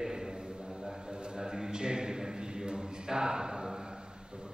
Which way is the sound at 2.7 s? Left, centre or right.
Right.